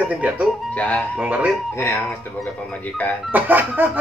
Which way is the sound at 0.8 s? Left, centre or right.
Left.